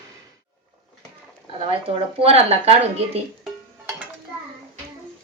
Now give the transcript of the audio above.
आता बाई थोडं पोरांना काढून घेते.